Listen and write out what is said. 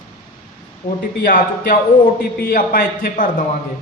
OTP آ چکیا، اوہ OTP آپاں ایتھے بھر دواں گے۔